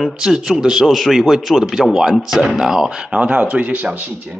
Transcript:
自住的时候，所以会做的比较完整啊哈。然后他有做一些小细节。